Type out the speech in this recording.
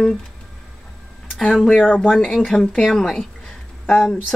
And we are a one income family. So